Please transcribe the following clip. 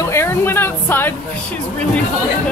Erin went outside. She's really hot.